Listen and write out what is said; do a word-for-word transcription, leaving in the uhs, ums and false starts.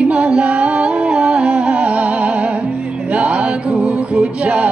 Laguku.